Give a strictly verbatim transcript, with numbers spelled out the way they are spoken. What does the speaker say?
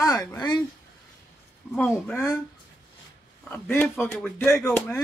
Man. Come on, man. I been fucking with Dago, man.